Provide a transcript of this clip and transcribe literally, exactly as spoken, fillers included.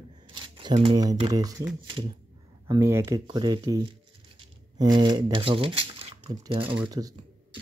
সামনে হাজির হয়েছি। আমি এক এক করে এটি দেখাবো। এটা অবশ্য।